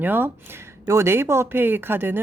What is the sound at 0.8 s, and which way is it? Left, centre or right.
Speech, right.